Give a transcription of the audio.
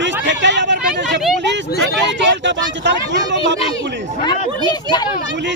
Police থেকেই আবার বেঁধেছে, পুলিশ থেকেই জলটা বাঁচছে, তাহলে কিরকম ভাবুন পুলিশ। পুলিশ।